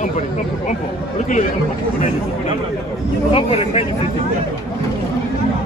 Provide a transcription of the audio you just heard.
Un peu, un peu, reculez un peu, may ñu un peu rek, may ñu.